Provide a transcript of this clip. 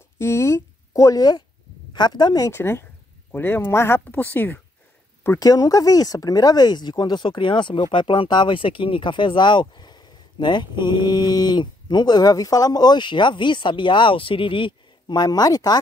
E colher rapidamente, né? Colher o mais rápido possível. Porque eu nunca vi isso, a primeira vez. De quando eu sou criança, meu pai plantava isso aqui em cafezal, né? E nunca, eu já vi falar, oxe, já vi sabiá, o siriri, mas maritaca.